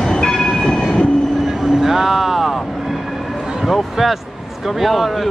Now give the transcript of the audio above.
Now, go fast. It's coming out.